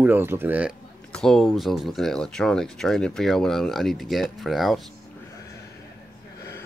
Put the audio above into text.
I was looking at clothes, I was looking at electronics, trying to figure out what I need to get for the house.